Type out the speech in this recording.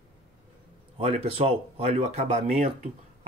Olha, pessoal, olha o acabamento.